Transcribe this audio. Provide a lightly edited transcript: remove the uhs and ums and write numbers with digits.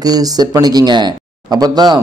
Set பண்ணிக்கிங்க. அப்போ தான்.